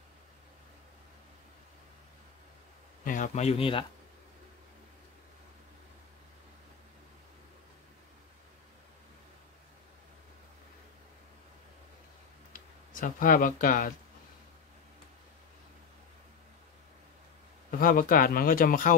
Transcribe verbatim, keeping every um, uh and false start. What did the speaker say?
นี่ครับมาอยู่นี่ละ สภาพอากาศ สภาพอากาศมันก็จะมาเข้า